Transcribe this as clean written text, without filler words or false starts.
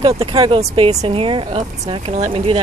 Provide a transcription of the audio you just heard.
Got the cargo space in here. Oh, it's not going to let me do that.